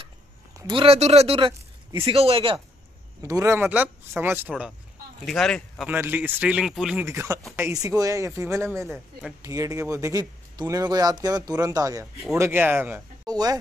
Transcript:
दूर रह, दूर रह, दूर रह। इसी का हुआ है क्या? दूर रह मतलब समझ थोड़ा। दिखा रे अपना स्टीलिंग पूलिंग दिखा। इसी को है, ये फीमेल है मेल है? ठीक है ठीक है, वो देखी तूने मेरे को याद किया, मैं तुरंत आ गया, उड़ के आया मैं। वो है।